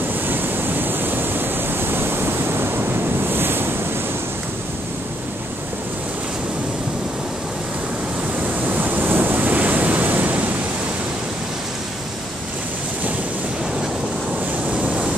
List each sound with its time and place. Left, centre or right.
0.3 s waves: right
8.6 s waves: right